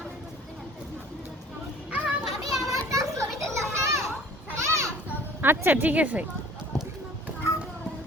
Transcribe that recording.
আচ্ছা, ঠিক আছে।